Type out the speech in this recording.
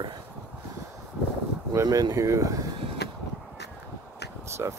Women who suffer.